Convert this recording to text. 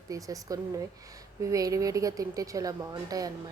తీసేసుకొని ఇవి వేడివేడిగా తింటే చాలా బాగుంటాయి అన్నమాట.